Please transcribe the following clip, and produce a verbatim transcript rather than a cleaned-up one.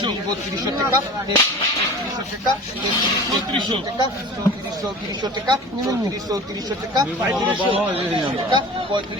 বত্রিশশো টাকা, তেত্রিশশো টাকা, তেত্রিশশো টাকা, চৌত্রিশ চৌত্রিশশো টাকা, চৌত্রিশ চৌত্রিশশো টাকা, টাকা, পঁয়ত্রিশ।